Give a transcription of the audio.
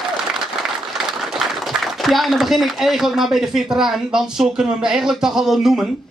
Ja, en dan begin ik eigenlijk maar bij de veteraan, want zo kunnen we hem eigenlijk toch al wel noemen.